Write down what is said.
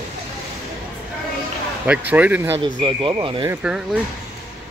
Like Troy didn't have his glove on, eh, apparently.